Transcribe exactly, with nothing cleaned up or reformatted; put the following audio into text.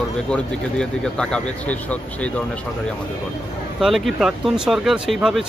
করবে, গরিব দিকে দিকে দিকে তাকাবে, সেই সব- সেই ধরনের সরকারই আমাদের দরকার। তাহলে কি প্রাক্তন সরকার সেইভাবে?